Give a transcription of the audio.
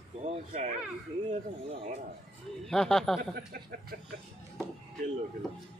कौन सा है? ये तो हमारा। खेलो खेलो।